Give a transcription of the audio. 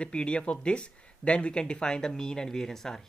The PDF of this, then we can define the mean and variance are.